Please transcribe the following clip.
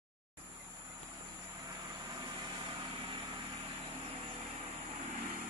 (no speech)